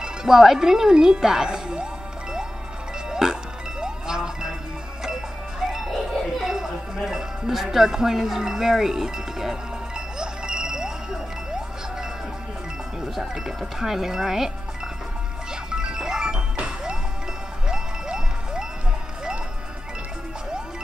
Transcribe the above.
Wow, I didn't even need that. This star coin is very easy to get. You just have to get the timing right.